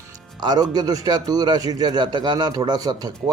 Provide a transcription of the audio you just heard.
आरोग्यदृष्ट्या तूळ राशीच्या जातकांना थोडासा थकवा.